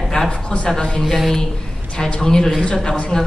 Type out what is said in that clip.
랄프 코사가 굉장히 잘 정리를 해줬다고 생각.